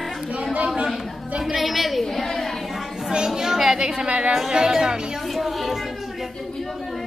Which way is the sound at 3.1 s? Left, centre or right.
Centre.